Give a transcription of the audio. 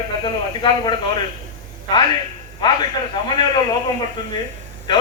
పెద్దలు అధికారులు కూడా గౌరవిస్తారు. కానీ మాకు ఇక్కడ సమన్వయంలో లోపం పడుతుంది.